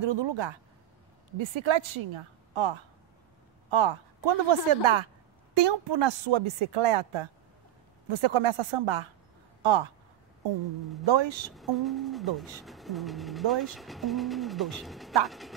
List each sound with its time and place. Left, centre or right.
0.0 s speech: right
11.1 s speech: right
11.5 s speech: centre